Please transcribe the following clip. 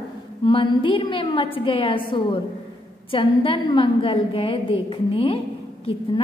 मंदिर में मच गया शोर। चंदन मंगल गए देखने, कितना।